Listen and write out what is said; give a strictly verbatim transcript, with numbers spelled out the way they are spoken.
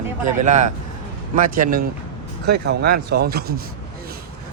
เพียเวลา มาเทียนหนึ่งเคยเข้างานสองทุ่ม